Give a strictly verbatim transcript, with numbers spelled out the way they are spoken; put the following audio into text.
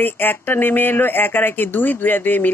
এই একটা নেমে এলো, এক আর একে দুই, দুই আর দুই মিলে।